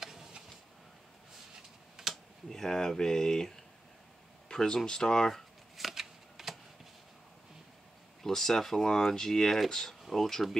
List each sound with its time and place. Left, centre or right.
0.0 s tick-tock: centre
2.0 s computer keyboard: centre
2.5 s speech: centre
5.8 s shuffling cards: centre
8.2 s speech: centre